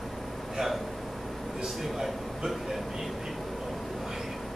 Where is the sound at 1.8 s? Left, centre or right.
Centre.